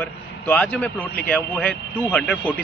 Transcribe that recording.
तो आज जो मैं प्लॉट लेके आया हूँ वो है 240।